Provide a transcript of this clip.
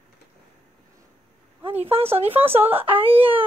啊，你放手，你放手了，哎呀！